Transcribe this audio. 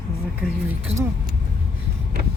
Закрию вікно.